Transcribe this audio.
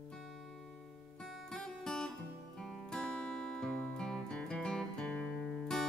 (no speech)